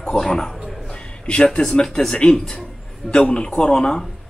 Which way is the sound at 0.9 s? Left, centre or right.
Left.